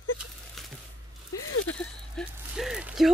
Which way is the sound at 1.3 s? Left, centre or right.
Left.